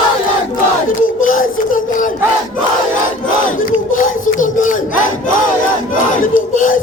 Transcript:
দীপু ভাই, সুলতান ভাই, দীপু ভাই, সুলতান ভাই, দীপু ভাই।